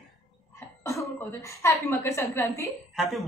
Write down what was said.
Happy Makar Sankranti. Happy.